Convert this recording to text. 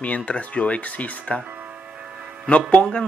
Mientras yo exista. No pongan